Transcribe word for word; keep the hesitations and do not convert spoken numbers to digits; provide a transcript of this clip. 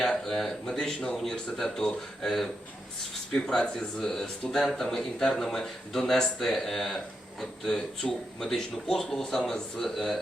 Е, медичного університету е, в співпраці з студентами, інтернами донести е, от е, цю медичну послугу саме з е,